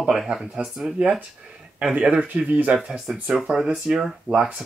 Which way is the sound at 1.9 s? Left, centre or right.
Right.